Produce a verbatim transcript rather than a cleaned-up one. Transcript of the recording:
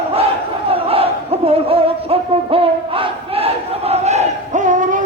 সফল হোক, সফল হোক।